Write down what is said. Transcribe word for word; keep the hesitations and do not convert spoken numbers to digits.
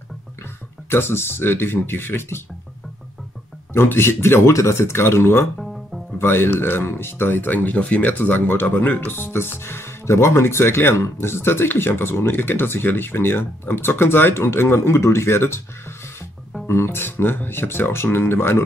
Das ist äh, definitiv richtig. Und ich wiederholte das jetzt gerade nur, weil ähm, ich da jetzt eigentlich noch viel mehr zu sagen wollte, aber nö, das, das, da braucht man nichts zu erklären. Es ist tatsächlich einfach so, ne? Ihr kennt das sicherlich, wenn ihr am Zocken seid und irgendwann ungeduldig werdet. Und ne, ich habe es ja auch schon in dem einen